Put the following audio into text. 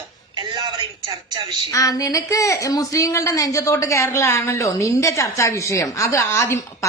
എല്ലാവരെയും ചർച്ചാ വിഷയം. നിനക്ക് മുസ്ലിങ്ങളുടെ നെഞ്ചത്തോട്ട് കേരളമാണല്ലോ നിന്റെ ചർച്ചാ വിഷയം. അത് ആദ്യം.